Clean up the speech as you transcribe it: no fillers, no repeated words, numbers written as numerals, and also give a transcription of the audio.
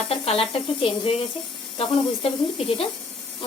তার কালারটা একটু চেঞ্জ হয়ে গেছে, তখন বুঝতে হবে কিন্তু পিঠেটা।